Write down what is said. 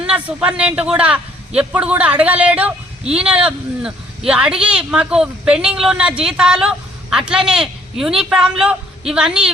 Superintendent కూడా ఎప్పుడు కూడా అడగలేడు. ఈయన అడిగి మాకు పెండింగ్లో ఉన్న జీతాలు, అట్లనే యూనిఫామ్లు ఇవన్నీ.